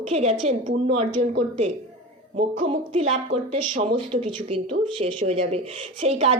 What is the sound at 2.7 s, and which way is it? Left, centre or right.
A woman's voice, right.